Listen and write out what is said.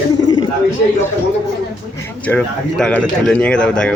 চলো টাকাটা তুলে নিয়ে গিয়ে তারপর দেখা।